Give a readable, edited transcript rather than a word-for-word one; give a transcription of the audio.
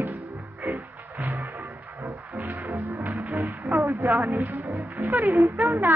Oh, Johnny, but it is so nice.